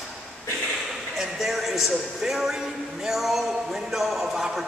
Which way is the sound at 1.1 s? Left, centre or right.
Centre.